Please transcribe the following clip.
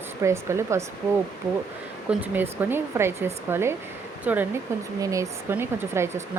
వేసుకోవాలి. పసుపు, ఉప్పు కొంచెం వేసుకొని ఫ్రై చేసుకోవాలి. చూడండి, కొంచెం నేను వేసుకొని కొంచెం ఫ్రై చేసుకున్నాను.